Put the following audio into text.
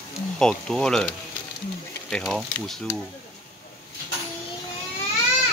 好多了。哎好，55。